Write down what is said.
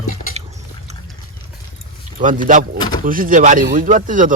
তোমার দিদা খুশি যে বাড়ি, বুঝতে পারছিস তো?